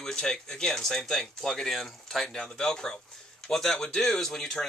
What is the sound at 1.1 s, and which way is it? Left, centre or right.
Speech, centre.